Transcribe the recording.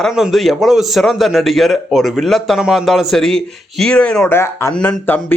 வந்து எவ்வளவு சிறந்த நடிகர், ஒரு வில்லத்தனமாக இருந்தாலும் சரி, ஹீரோயினோட அண்ணன் தம்பி.